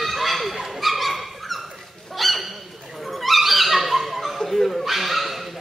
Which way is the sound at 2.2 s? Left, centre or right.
Centre.